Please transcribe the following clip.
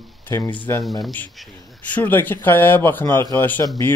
Temizlenmemiş. Bu şekilde. Şuradaki kayaya bakın arkadaşlar. Bir